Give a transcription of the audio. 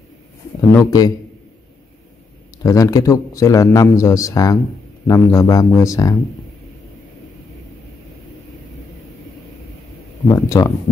Ấn OK. Thời gian kết thúc sẽ là 5 giờ sáng, 5 giờ 30 sáng. Bạn chọn.